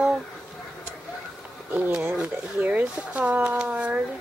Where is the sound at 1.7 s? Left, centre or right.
Right.